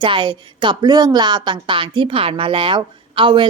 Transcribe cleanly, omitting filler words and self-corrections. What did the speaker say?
ใจกับเรื่องราวต่างๆที่ผ่านมาแล้ว เอาเว